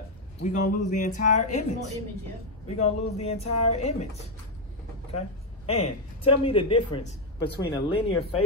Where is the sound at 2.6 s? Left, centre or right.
Left.